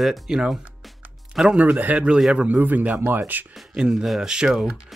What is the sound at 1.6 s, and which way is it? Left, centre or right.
Speech, right.